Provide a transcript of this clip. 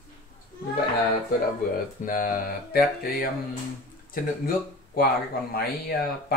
Như vậy là tôi đã vừa test cái chất lượng nước qua cái con máy.